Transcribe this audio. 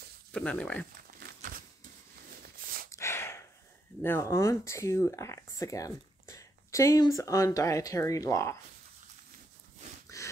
But anyway. Now on to Acts again. James on dietary law.